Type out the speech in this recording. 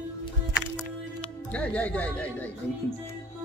Dai, dai, dai, dai, dai.